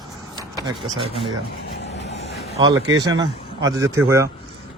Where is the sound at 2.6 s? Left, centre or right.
Centre.